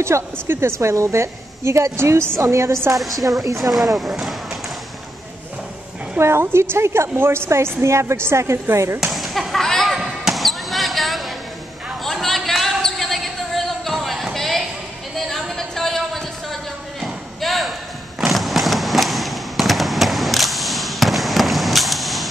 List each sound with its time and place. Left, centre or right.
0.0 s a woman's voice: right
2.9 s speech: centre
6.1 s a woman's voice: right
9.0 s a sound: centre
9.9 s basketball bounce: centre
15.1 s a sound: centre